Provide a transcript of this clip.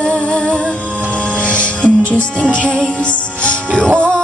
And just in case you're